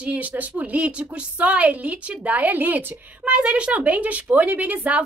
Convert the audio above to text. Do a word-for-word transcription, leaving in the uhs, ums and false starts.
Políticos, só a elite da elite. Mas eles também disponibilizavam